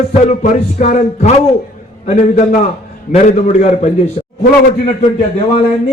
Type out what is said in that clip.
సమస్యలు పరిష్కారం కావు అనే విధంగా నరేంద్ర మోడీ గారు పనిచేశారు. కూలగొట్టినటువంటి ఆ దేవాలయాన్ని.